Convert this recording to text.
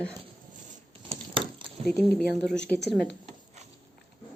Dediğim gibi yanında ruj getirmedim.